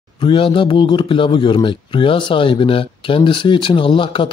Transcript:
Rüyada bulgur pilavı görmek, rüya sahibine kendisi için Allah katında